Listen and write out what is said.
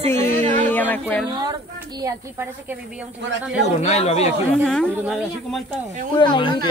Sí, ya me acuerdo. Y aquí parece que vivía un señor. Puro nylon había aquí. Puro nylon, así como ahí estaba. Puro nylon.